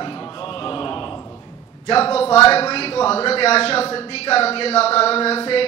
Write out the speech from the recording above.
जब वो फारिग हुई तो हज़रत आयशा सिद्दीका रज़ी अल्लाह तआला अन्हा से।